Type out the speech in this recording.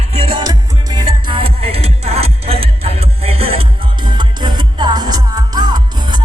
ที่เรานั้นคุยไม่ได้อะไรขึ้นมามันเล่นตลกให้เธอตลอดทำไมเธอถึงตามช้า